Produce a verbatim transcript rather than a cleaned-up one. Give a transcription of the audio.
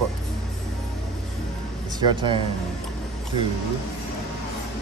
It's your turn to.